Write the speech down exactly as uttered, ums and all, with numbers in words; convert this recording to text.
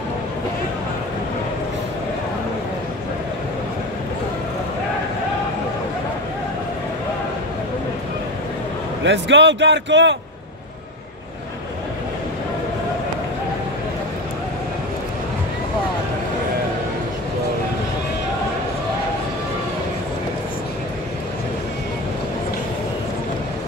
Let's go, Darko!